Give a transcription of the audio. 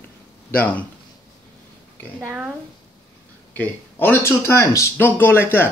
Down. Okay. Down. Okay. Only 2 times. Don't go like that.